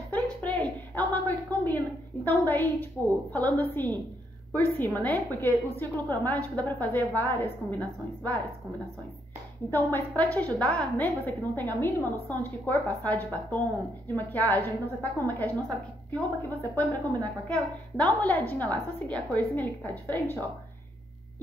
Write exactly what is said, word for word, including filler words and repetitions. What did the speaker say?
Frente pra ele é uma cor que combina. Então daí, tipo, falando assim por cima, né? Porque o círculo cromático dá pra fazer várias combinações, várias combinações. Então, mas pra te ajudar, né? Você que não tem a mínima noção de que cor passar de batom, de maquiagem, então você tá com uma maquiagem, não sabe que, que roupa que você põe pra combinar com aquela, dá uma olhadinha lá, só seguir a corzinha ali que tá de frente, ó.